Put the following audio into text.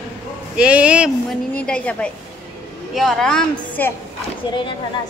ए मोनिनि दाय जाबाय। बेयाव आरामसे जिरायना थानो।